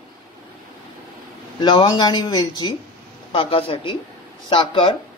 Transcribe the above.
लवंग आणि वेलची पाकासाठी, साखर.